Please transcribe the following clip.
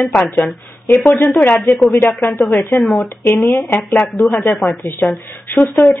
5 জন। এ পর্যন্ত রাজ্যে কোভিড আক্রান্ত হয়েছেন মোট এ নিয়ে 1,02,035 জন, সুস্থ হয়েছেন।